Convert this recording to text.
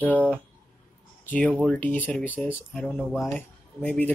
The Jio VoLTE services. I don't know why. Maybe the